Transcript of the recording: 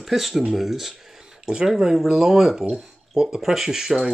The piston moves. It's very, very reliable what the pressure's showing.